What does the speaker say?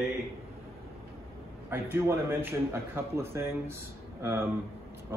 I do want to mention a couple of things.